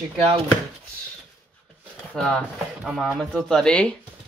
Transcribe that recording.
Čeká uvnitř. Tak a máme to tady.